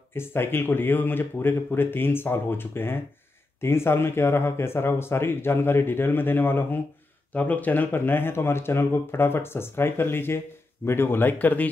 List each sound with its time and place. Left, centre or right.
0.1 s speech: left